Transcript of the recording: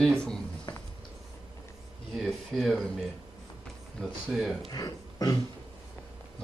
Логарифм E Ферми на C.